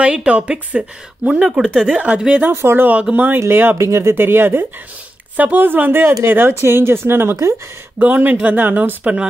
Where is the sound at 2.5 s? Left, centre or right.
Right.